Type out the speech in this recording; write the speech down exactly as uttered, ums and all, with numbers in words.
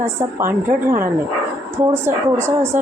असा पांढरट राहणार नाही, थोडंसं थोडंसं असं.